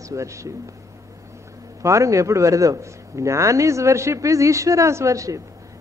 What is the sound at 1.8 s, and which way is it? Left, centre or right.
A man's voice, right.